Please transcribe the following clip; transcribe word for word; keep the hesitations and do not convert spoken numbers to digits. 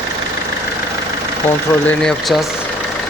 Kontrollerini yapacağız.